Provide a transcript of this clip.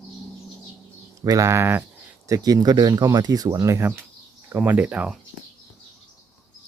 เวลาจะกินก็เดินเข้ามาที่สวนเลยครับ ก็มาเด็ดเอา